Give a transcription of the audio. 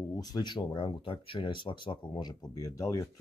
U sličnom rangu takmičenja i svak svakog može pobijediti. Da li je